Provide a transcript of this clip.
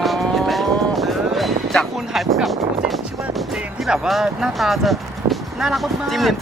เห็นไหมเออจากคุณถ่ายคู่กับคู่จิ้นชื่อว่าเจมส์ที่แบบว่าหน้าตาจะ น่ารักมากๆ จิ้มลิ้ม.